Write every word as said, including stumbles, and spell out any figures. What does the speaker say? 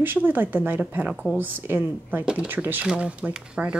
Usually like the Knight of Pentacles in like the traditional like Rider.